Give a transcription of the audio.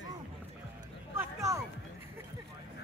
Let's go!